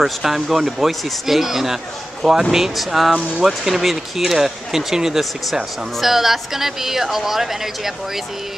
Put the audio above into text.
First time going to Boise State in a quad meet. What's going to be the key to continue the success on the road? So that's going to be a lot of energy at Boise.